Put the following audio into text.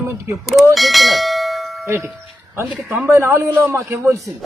గవర్నమెంట్కి ఎప్పుడో చెప్పినారు ఏంటి, అందుకే 94లో మాకు ఇవ్వాల్సింది.